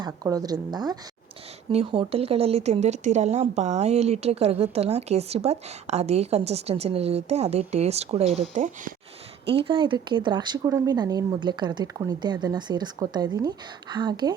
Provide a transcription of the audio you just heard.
ಹಾಕ್ಕೊಳ್ಳೋದ್ರಿಂದ ನೀವು ಹೋಟೆಲ್ಗಳಲ್ಲಿ ತಿಂದಿರ್ತೀರಲ್ಲ, ಬಾಯಲ್ಲಿಟ್ಟರೆ ಕರಗುತ್ತಲ್ಲ ಕೇಸರಿ ಬಾತ್, ಅದೇ ಕನ್ಸಿಸ್ಟೆನ್ಸಿನಲ್ಲಿರುತ್ತೆ, ಅದೇ ಟೇಸ್ಟ್ ಕೂಡ ಇರುತ್ತೆ. ಈಗ ಇದಕ್ಕೆ ದ್ರಾಕ್ಷಿ ಗೋಡಂಬಿ ನಾನೇನು ಮೊದಲೇ ಕರೆದಿಟ್ಕೊಂಡಿದ್ದೆ ಅದನ್ನು ಸೇರಿಸ್ಕೊತಾ ಇದ್ದೀನಿ. ಹಾಗೆ.